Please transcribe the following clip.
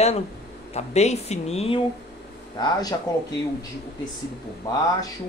Tá bem fininho, tá? Já coloquei o tecido por baixo.